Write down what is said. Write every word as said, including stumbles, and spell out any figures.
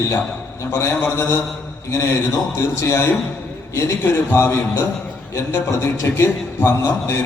ഞാൻ പറയാൻ പറഞ്ഞത് ഇങ്ങനെയായിരുന്നു: തീർച്ചയായും എനിക്കൊരു ഭാവിയുണ്ട്, എന്റെ പ്രതീക്ഷയ്ക്ക് ഭംഗം.